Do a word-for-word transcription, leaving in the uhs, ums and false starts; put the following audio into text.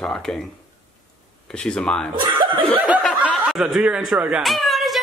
Talking. Because she's a mime. So do your intro again.